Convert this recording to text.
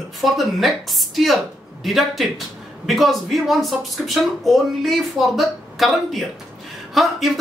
For the next year, deduct it, because we want subscription only for the current year. If